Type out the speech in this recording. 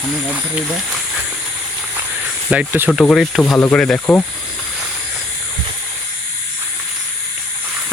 লাইটটা ছোট করে একটু ভালো করে দেখো।